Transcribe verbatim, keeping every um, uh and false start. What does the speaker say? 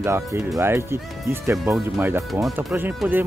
Dá aquele like, isso é bom demais da conta, pra gente poder.